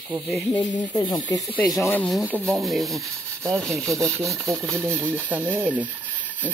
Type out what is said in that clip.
Ficou vermelhinho o feijão, porque esse feijão é muito bom mesmo, tá, gente? Eu botei um pouco de linguiça nele.